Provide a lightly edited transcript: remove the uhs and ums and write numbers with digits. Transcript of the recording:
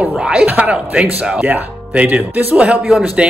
Right? I don't think so. Yeah, they do. This will help you understand.